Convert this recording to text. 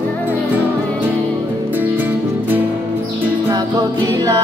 Makokila.